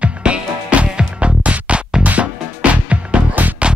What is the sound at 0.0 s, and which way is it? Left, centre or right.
Music, right.